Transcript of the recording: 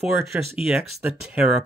Forretress EX, the Terra